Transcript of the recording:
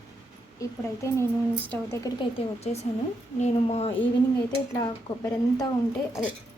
ఇప్పుడైతే నేను స్టవ్ దగ్గరికి అయితే వచ్చేసాను. నేను మా ఈవినింగ్ అయితే ఇట్లా కొబ్బరి అంతా ఉంటే అదే.